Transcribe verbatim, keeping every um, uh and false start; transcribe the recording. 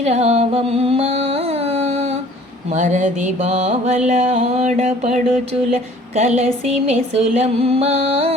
రావమ్మా. మరది బావల ఆడపడుచుల కలసి మెసులమ్మా.